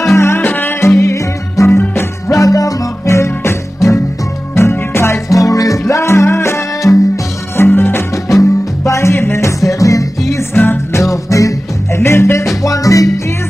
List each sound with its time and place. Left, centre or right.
0.1 s music: left
1.8 s music: left
2.3 s music: left
3.2 s music: left
5.3 s music: left
6.8 s music: left
7.5 s music: left
8.3 s music: left
10.3 s music: left
12.6 s music: left